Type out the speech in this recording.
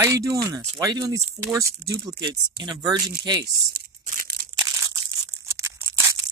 Why are you doing this? Why are you doing these forced duplicates in a virgin case?